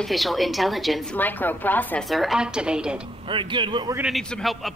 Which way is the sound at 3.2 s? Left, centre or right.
Right.